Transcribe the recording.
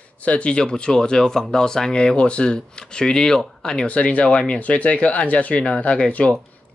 设计就不错，这有仿到3A 或是 3D 按钮设定在外面，所以这一颗按下去呢，它可以做。